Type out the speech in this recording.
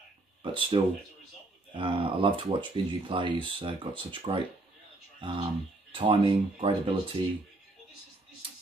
But still, I love to watch Benji play. He's got such great timing, great ability.